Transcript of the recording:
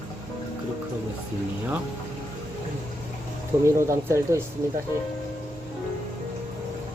아크로크로무스 있네요. 도미노 담살도 있습니다. 예.